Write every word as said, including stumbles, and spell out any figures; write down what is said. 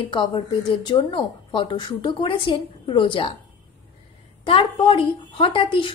Cover পেজের জন্য ফটোশুটও করেছেন রোজা। তারপরই হঠাৎই।